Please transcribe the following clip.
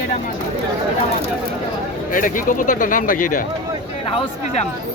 এটা কি কবুতরটার নামটা কি এটা? হাউস পিজাম।